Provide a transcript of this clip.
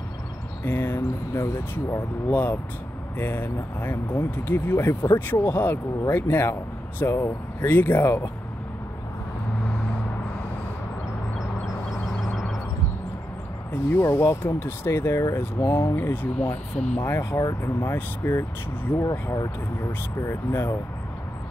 And know that you are loved. And I am going to give you a virtual hug right now. So here you go. And you are welcome to stay there as long as you want. From my heart and my spirit to your heart and your spirit. Know.